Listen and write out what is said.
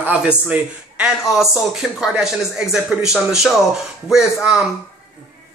Obviously, and also Kim Kardashian is exec producer on the show with.